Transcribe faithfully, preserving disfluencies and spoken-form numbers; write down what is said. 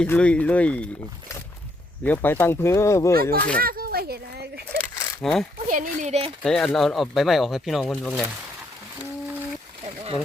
ลุยลุย เลี้ยวไปตั้งเพ้อเบ้ออยู่สิ คือว่าเห็นอะไร ฮะ บ่เห็นอีหลีเด้ แต่อันเอาเอาใบไม้ออกให้พี่น้องคนเบิ่งแหน่ แบบว่า